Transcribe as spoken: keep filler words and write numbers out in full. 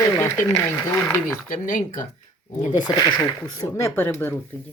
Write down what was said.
Це темненька, от дивись, темненька. От. Ні, Десь я таке, що вкусив. Не переберу тоді.